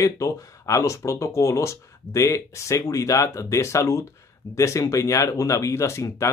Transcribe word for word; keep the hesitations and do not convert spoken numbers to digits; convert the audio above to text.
A los protocolos de seguridad de salud, desempeñar una vida sin